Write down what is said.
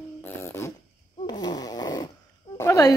What are you